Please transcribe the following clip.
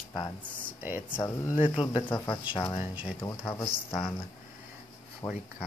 Pads. It's a little bit of a challenge. I don't have a stand for the